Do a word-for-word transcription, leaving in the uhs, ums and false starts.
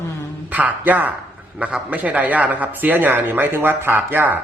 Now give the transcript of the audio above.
ถากหญ้านะครับ ไม่ใช่ไดหญ้านะครับ เสียหญ้านี่หมายถึงว่าถากหญ้า